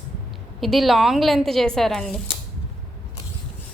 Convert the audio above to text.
ఇది long length చేశారండి.